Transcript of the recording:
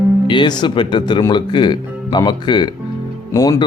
இயேசு பெற்ற திருமுழுக்கு நமக்கு 3